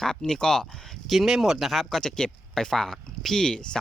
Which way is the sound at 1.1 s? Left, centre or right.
Centre.